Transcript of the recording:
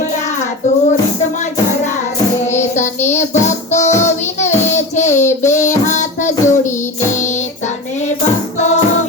તું રીતમાં જરા રે. તને ભક્તો વિનવે છે બે હાથ જોડીને. તને ભક્તો.